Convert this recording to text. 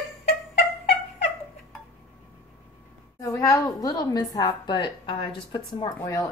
So we had a little mishap, but I just put some more oil